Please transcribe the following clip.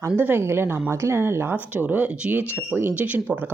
அந்த வகையில் நான் மகிழனை லாஸ்ட் ஒரு ஜிஹெச்சில் போய் இன்ஜெக்ஷன் போடுறதுக்காக.